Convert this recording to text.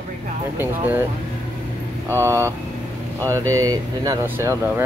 Everything's good. They're not on sale though, right?